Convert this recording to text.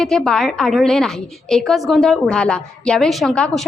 येथे बाळ आढळले नाही. एकच गोंधळ उडाला. यावेळी शंका.